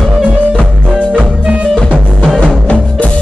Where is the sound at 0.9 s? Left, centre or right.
Right.